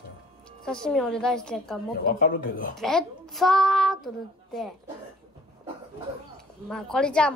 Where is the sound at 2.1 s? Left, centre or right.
Left.